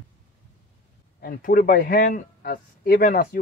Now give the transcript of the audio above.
And put it by hand as even as you